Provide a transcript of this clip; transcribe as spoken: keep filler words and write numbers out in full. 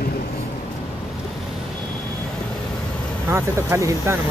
हाँ से तो खाली हिलता ना।